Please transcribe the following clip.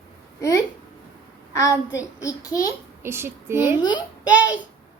3 6 2 Eşittir. 7 5.